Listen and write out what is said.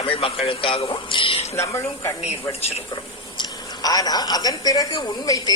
தமிழ் மக்களுக்காகவும் நம்மளும் கண்ணீர் வடிச்சிருக்கிறோம். ஆனா அதன் பிறகு உண்மை.